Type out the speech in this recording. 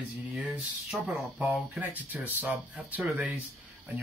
Easy to use. Chop it on a pole, connect it to a sub, have two of these, and